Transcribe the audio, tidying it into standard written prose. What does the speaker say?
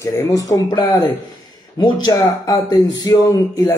Queremos comprar. Mucha atención y la